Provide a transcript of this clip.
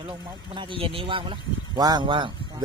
ลงมาน่าจะเย็นนี้ว่างไหมล่ะ ว่างว่าง